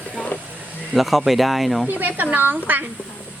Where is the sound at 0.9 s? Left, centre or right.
Centre.